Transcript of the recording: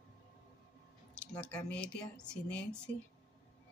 La Camellia sinensis.